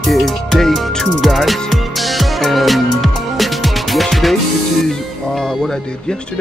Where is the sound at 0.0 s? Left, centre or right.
Centre.